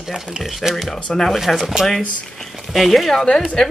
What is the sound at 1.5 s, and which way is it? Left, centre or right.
Speech, centre.